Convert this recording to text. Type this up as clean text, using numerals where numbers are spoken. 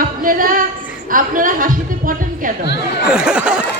আপনারা হাসিতে পটেন কেন?